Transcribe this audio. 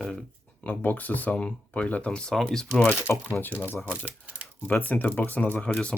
No boksy są po ile tam są i spróbować opchnąć je na zachodzie. Obecnie te boksy na zachodzie są.